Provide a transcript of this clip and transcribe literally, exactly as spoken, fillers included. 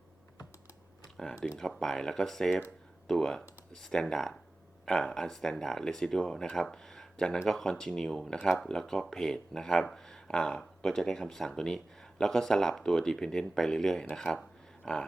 ดึงเข้าไปแล้วก็ save ตัว standard อ่า unstandard residual นะครับ จากนั้นก็ continue นะครับ แล้วก็ page นะครับอ่าก็จะได้คำสั่งตัวนี้ แล้วก็สลับตัว dependent ไปเรื่อยๆนะครับอ่า